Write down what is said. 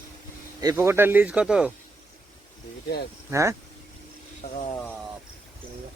এই পুকুরটার লিজ কত? হ্যাঁ। টাকা।